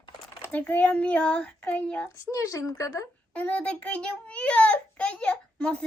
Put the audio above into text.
Такая мягкая. Сніжинка, да? Она такая мягкая. Может,